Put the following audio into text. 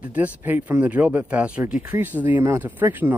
To dissipate from the drill bit faster, decreases the amount of friction.